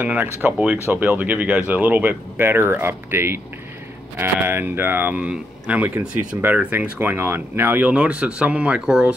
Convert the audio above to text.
In the next couple weeks, I'll be able to give you guys a little bit better update, and we can see some better things going on. Now, you'll notice that some of my corals